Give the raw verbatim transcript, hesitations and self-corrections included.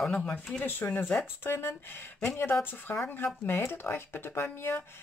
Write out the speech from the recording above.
Auch nochmal viele schöne Sets drinnen. Wenn ihr dazu Fragen habt, meldet euch bitte bei mir.